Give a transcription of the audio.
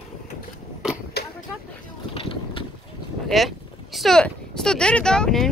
I forgot the Okay. Still did it though.